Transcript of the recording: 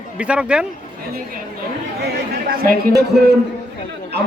বিচারক দেন। সাইকেল দেখুন।